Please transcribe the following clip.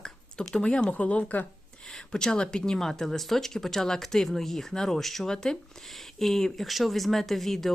Тобто моя мухоловка почала піднімати листочки, почала активно їх нарощувати. І якщо візьмете відео